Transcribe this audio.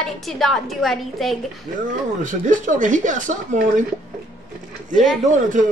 It to not do anything. Yeah, so this joker, he got something on him. He ain't doing it to